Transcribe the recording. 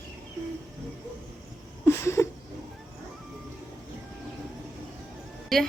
যে।